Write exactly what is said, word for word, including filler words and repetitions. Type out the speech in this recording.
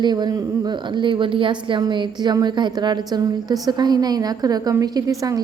Level level ही असल्यामुळे तिच्यामुळे काहीतरी अडचण होईल, तसं काही नाही ना. खरं कमळी किती चांगली.